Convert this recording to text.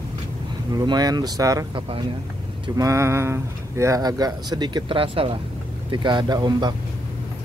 Lumayan besar kapalnya, cuma ya agak sedikit terasa lah ketika ada ombak.